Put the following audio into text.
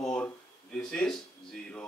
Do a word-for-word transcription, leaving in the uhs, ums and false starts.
Four, this is zero.